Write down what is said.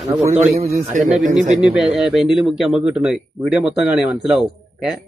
കൊടുത്തോളി. അതന്നെ പിന്നെയും പിന്നെയും പെയിന്റിൽ മുക്കി നമുക്ക് കിട്ടണത്. വീഡിയോ മൊത്തം കാണിയാ മനസ്സിലാവും. ഓക്കെ.